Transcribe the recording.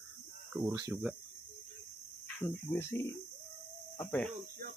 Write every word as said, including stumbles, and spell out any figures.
Keurus juga. Menurut gue sih apa ya?